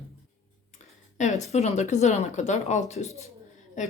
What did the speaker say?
Evet, fırında kızarana kadar alt üst.